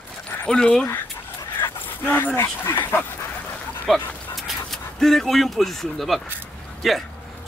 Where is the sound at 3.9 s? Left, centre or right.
Centre.